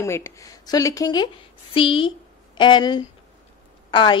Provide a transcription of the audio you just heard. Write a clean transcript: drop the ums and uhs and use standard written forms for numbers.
सो लिखेंगे CLIMATE।